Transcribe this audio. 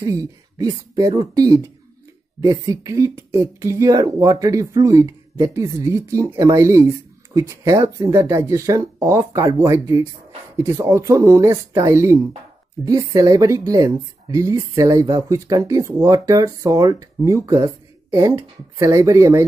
3, this parotid, they secrete a clear watery fluid that is rich in amylase, which helps in the digestion of carbohydrates. It is also known as ptyalin. These salivary glands release saliva, which contains water, salt, mucus and salivary amylase.